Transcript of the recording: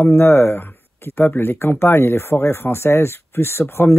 Promeneurs qui peuplent les campagnes et les forêts françaises puissent se promener.